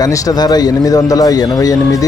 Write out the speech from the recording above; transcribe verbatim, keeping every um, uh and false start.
కనిష్ట ధర ఎనిమిది వందల ఎనభై ఎనిమిది.